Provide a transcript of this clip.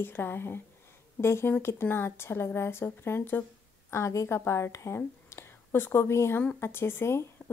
दिख रहा है, देखने में कितना अच्छा लग रहा है। सो फ्रेंड्स, जो आगे का पार्ट है उसको भी हम अच्छे से।